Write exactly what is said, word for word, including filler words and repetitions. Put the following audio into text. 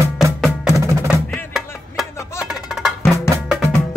And he left me in the bucket.